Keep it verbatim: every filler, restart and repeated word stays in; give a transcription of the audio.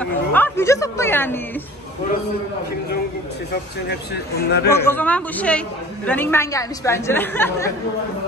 Aa, Yüce da gelmiş. Burası Kim Jong-un, Çisokçin hepsi bunları. O, o zaman bu şey Running Man gelmiş bence.